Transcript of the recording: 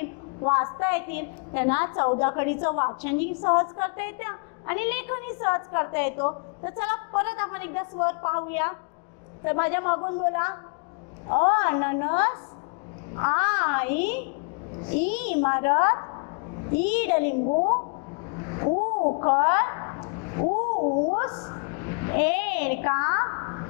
वाचता येतील. त्यांना 14 कडीचं वाचनही सहज करता येतं आणि लेखनही सहज करता येतो. तर चला परत आपण एकदा स्वर पाहूया. तर माझ्या मागून बोला. अ अननस, आ आई, ई इमारत, ई लिंबू, उ उखळ, ऊ ऊस, ए एडका.